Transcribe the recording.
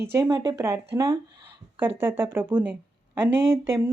વિજય માટે પ્રાર્થના કરતા હતા પ્રભુને અને તેમનું.